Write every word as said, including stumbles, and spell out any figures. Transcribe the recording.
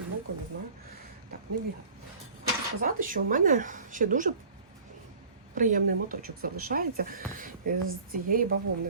Футболка, не знаю. Так, не бігай. Хочу сказати, що у мене ще дуже приємний моточок залишається з цієї бавовни.